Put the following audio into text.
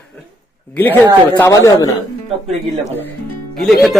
গিলে খেতে হবে, চাবালি হবে না। টপ করে গিললে ভালো। গিলে খেতে।